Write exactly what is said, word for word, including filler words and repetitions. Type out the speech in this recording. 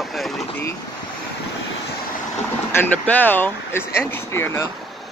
L E D. And the bell is interesting enough.